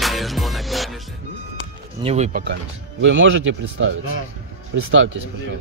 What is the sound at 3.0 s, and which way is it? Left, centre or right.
Speech, right.